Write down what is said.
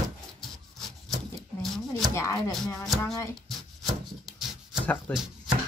Vịt này không có đi chợ được nè bà con ơi. Sắt đi.